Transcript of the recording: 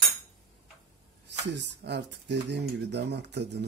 Siz artık dediğim gibi damak tadını.